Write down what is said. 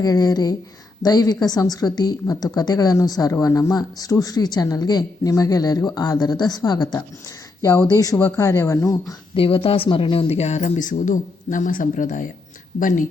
ಗೆಳೆಯರೇ, ದೈವಿಕ ಸಂಸ್ಕೃತಿ ಮತ್ತು ಕತೆಗಳನ್ನು ಸಾರುವ ನಮ್ಮ ಶ್ರೀ ಚಾನಲ್ಗೆ ನಿಮಗೆಲ್ಲರಿಗೂ ಆದರದ ಸ್ವಾಗತ. ಯಾವುದೇ ಶುಭ ಕಾರ್ಯವನ್ನು ದೇವತಾ ಸ್ಮರಣೆಯೊಂದಿಗೆ ಆರಂಭಿಸುವುದು ನಮ್ಮ ಸಂಪ್ರದಾಯ. ಬನ್ನಿ.